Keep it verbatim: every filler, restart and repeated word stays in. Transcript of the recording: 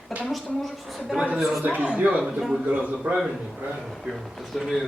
Потому что мы уже все собирали, все Давайте, наверное, так и знаем. Да. сделаем, это будет гораздо правильнее, правильно, чем остальные.